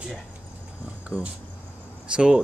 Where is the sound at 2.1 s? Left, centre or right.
Centre.